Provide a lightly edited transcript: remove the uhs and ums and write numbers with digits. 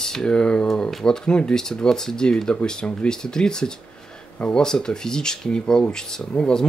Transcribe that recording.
Воткнуть 229, допустим, в 230, у вас это физически не получится. Ну, возможно,